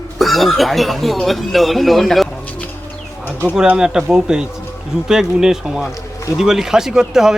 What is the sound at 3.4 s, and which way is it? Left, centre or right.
Speech, centre.